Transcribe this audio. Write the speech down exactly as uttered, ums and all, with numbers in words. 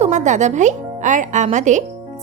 তোমার দাদাভাই আর আমাদের।